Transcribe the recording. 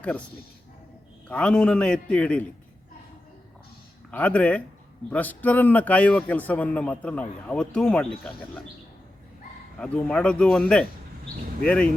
ಸಹಕರಿಸಲಿಕ್ಕೆ, ಕಾನೂನನ್ನು ಎತ್ತಿ ಹಿಡೀಲಿಕ್ಕೆ. ಆದರೆ ಭ್ರಷ್ಟರನ್ನು ಕಾಯುವ ಕೆಲಸವನ್ನು ಮಾತ್ರ ನಾವು ಯಾವತ್ತೂ ಮಾಡಲಿಕ್ಕಾಗಲ್ಲ. ಅದು ಮಾಡೋದು ಒಂದೇ, ಬೇರೆ.